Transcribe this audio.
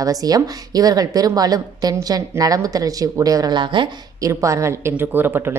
அவசியம். இவர்கள் பெரும்பாலும் டென்ஷன், நரம்பு தளர்ச்சி உடையவர்களாக இருப்பார்கள் என்று கூறப்பட்டுள்ளது.